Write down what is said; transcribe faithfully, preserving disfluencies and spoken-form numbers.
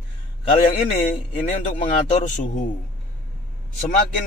Kalau yang ini, ini untuk mengatur suhu. Semakin